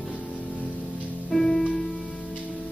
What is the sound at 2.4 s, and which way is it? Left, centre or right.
Music, left.